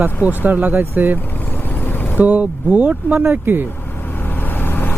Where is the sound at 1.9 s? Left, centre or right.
Left.